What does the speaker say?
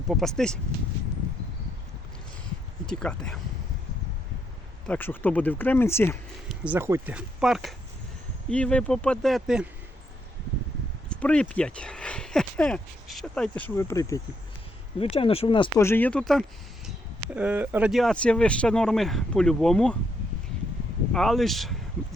Попастись і тікати. Так що, хто буде в Кременці, заходьте в парк, і ви попадете в Прип'ять. Хе-хе, считайте, що ви в Прип'яті. Звичайно, що в нас теж є тут радіація вища норми по-любому. Але ж.